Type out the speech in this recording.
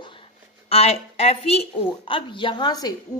FeO। अब यहाँ से